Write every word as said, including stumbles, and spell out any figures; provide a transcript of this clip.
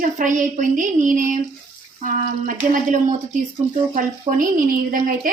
Fry అయిపోయింది. నేనే మధ్య మధ్యలో మూత తీసుకుంటూ కలుపుకొని నేను ఈ విధంగా అయితే.